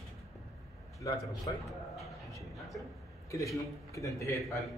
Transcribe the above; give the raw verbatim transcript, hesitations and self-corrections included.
Lateral side، امشي lateral كده. شنو؟ كده انتهيت.